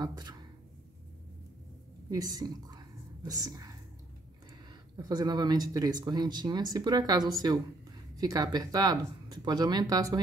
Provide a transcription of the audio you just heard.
4 e 5, assim. Vai fazer novamente 3 correntinhas. Se por acaso o seu ficar apertado, você pode aumentar as correntinhas.